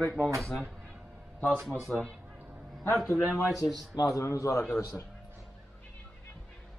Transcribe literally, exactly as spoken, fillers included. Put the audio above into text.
Köpek maması, tasması, her türlü envai çeşit malzememiz var arkadaşlar.